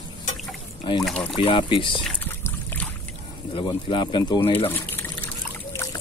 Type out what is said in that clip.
Ay nako, piyapis. Dalawang tilapia tunay lang.